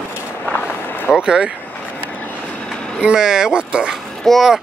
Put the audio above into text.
Okay. Man, what the? Boy.